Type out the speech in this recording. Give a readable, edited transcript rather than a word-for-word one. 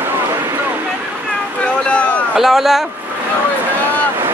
Hola, hola. Hola, hola.